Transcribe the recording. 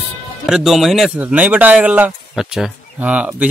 अरे 2 महीने से नहीं बटाया गल्ला। अच्छा। हाँ।